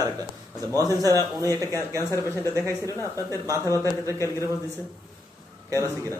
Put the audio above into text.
আরেকটা। আচ্ছা, মহসিন স্যার উনি একটা ক্যান্সার পেশেন্টটা দেখাইছিল না আপনাদের, মাথা ব্যথার ক্ষেত্রে ক্যালকেরিয়া দিছে, খেয়াল আছে কিনা?